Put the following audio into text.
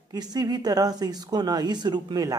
किसी भी तरह से इसको ना इस रूप में।